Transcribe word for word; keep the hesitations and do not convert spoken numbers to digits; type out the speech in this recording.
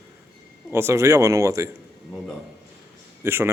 Оце вже я винуватий. Ну да. І що, не